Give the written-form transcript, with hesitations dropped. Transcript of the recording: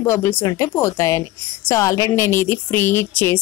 Bubbles ఉంటే పోతాయని. So already నేను ఇది ఫ్రీ హీట్ చేసి.